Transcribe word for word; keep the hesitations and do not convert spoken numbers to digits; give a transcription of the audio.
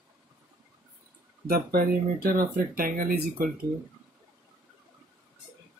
The perimeter of rectangle is equal to.